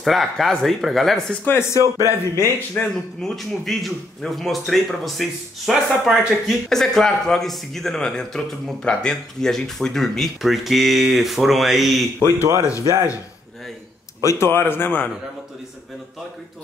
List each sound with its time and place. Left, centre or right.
0.0 s speech: centre
1.4 s a man's voice: left
1.8 s speech: right
2.8 s speech: centre
3.2 s speech: centre
12.2 s speech: left
14.2 s a man's voice: left